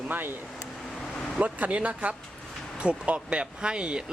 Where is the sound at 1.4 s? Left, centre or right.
Right.